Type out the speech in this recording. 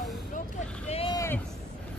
Look at this.